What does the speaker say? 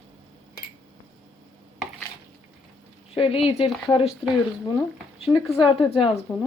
Şöyle iyice bir karıştırıyoruz bunu. Şimdi kızartacağız bunu.